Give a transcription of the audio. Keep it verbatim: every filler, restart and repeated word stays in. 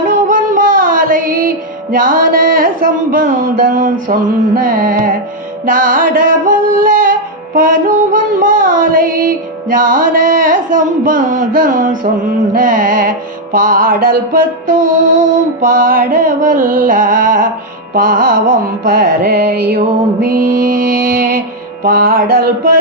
பனுவன் மாலை ஞான சம்பந்தன் சொன்ன நாடவல்ல பனுவன் மாலை ஞான சம்பந்தன் சொன்ன பாடல் பத்தும் பாடவல்ல பாவம் பறையுமே. பாடல்.